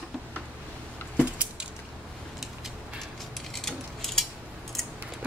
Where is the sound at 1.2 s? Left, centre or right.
Right.